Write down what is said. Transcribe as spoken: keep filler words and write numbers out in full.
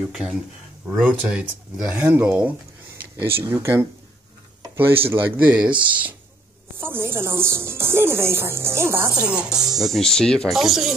You can rotate the handle is you can place it like this. Van Nederland. Linnewever in Wateringen. Let me see if I can. Als er in